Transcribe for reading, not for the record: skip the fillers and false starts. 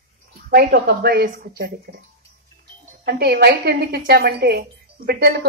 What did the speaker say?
White ఒక అబ్బాయి వేసుకొచ్చాడు ఇక్కడ. అంటే వైట్ ఎందుకు ఇచ్చామంటే బిడ్డలకు.